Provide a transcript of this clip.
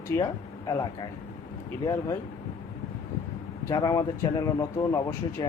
টিয়া এলাকায়। ক্লিয়ার ভাই? যারা আমাদের চ্যানেলে নতুন অবশ্যই।